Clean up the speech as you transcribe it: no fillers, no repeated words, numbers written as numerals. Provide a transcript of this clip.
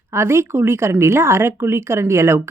அதே குழிக்கரண்டியில் அரை குழிக்கரண்டி அளவுக்கு.